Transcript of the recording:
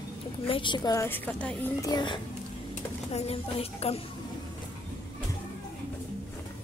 Joku meksikolais- tai intialainen paikka.